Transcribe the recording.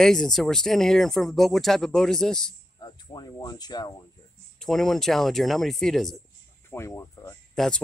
Amazing. So we're standing here in front of a boat. What type of boat is this? 21 Challenger. 21 Challenger. And how many feet is it? 21 foot. That's